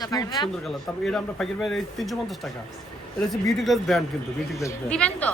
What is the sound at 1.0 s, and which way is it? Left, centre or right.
A woman's voice, centre.